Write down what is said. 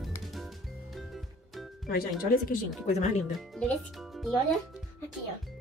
Ai, gente, olha esse queijinho, que coisa mais linda. E olha aqui, ó.